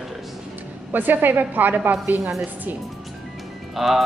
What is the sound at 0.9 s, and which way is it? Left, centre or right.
A woman's voice, right.